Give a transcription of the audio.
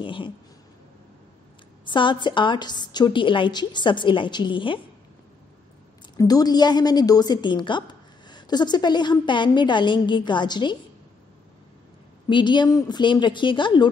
हैं। 7 से 8 छोटी इलायची, सब्ज़ इलायची ली है। दूध लिया है मैंने 2 से 3 कप। तो सबसे पहले हम पैन में डालेंगे गाजरें। मीडियम फ्लेम रखिएगा, लो।